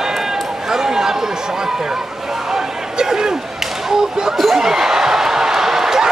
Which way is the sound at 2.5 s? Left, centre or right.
Right.